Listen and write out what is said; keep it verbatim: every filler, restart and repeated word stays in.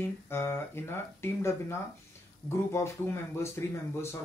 Uh, in a teamed up in a group of two members, three members or.